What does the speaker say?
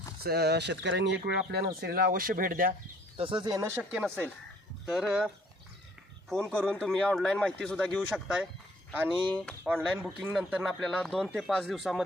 शेतकऱ्यांनी एक वेळ आपल्या नर्सरीला अवश्य भेट द्या. तसंच येणं शक्य नसेल तर फोन करून तुम्ही ऑनलाईन माहितीसुद्धा घेऊ शकताय आणि ऑनलाईन बुकिंगनंतर आपल्याला 2 ते 5 दिवसामध्ये.